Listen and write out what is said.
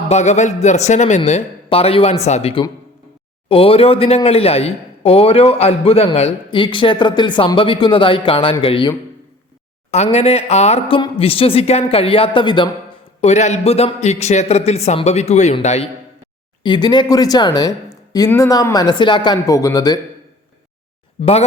ഭഗവത് ദർശനമെന്ന് പറയുവാൻ സാധിക്കും. ഓരോ ദിനങ്ങളിലായി ഓരോ അത്ഭുതങ്ങൾ ഈ ക്ഷേത്രത്തിൽ സംഭവിക്കുന്നതായി കാണാൻ കഴിയും. അങ്ങനെ ആർക്കും വിശ്വസിക്കാൻ കഴിയാത്ത വിധം ഒരത്ഭുതം ഈ ക്ഷേത്രത്തിൽ സംഭവിക്കുകയുണ്ടായി. ഇതിനെക്കുറിച്ചാണ് ഇന്ന് നാം മനസ്സിലാക്കാൻ പോകുന്നത്.